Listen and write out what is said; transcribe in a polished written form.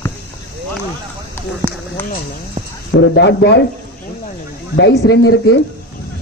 ஒரு dot ball, 22 run இருக்கு.